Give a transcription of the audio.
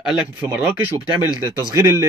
قال لك في مراكش، وبتعمل تصغير.